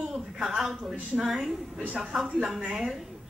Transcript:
וקרעה אותו לשניים, ושלחה אותי למנהל.